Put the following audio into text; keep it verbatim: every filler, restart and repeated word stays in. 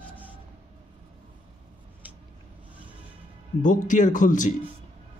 Bakhtiyar Khalji.